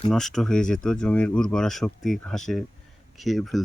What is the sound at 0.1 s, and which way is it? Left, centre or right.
Speech, centre.